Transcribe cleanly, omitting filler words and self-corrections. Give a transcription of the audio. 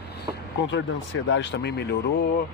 O controle da ansiedade também melhorou.